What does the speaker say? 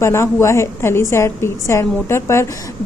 बना हुआ है। थली side, पीठ साइड मोटर पर।